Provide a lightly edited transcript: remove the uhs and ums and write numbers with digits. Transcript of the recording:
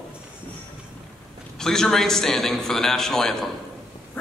Please remain standing for the national anthem.